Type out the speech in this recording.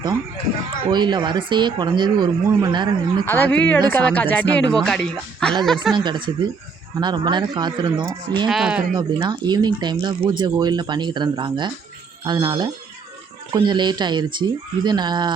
கோயிலில் வரிசையே குறைஞ்சது ஒரு 3 மணி நேரம் நின்று அதான் வீடியோ எடுக்காதக்கா, சட்டி வேண்டி போக்காடிங்க. நல்லா தரிசனம் கிடச்சிது. ஆனால் ரொம்ப நேரம் காத்திருந்தோம். ஏன் காத்திருந்தோம் அப்படின்னா, ஈவினிங் டைமில் பூஜை கோயிலில் பண்ணிக்கிட்டு இருந்தாங்க. அதனால் கொஞ்சம் லேட் ஆயிருச்சு. இது.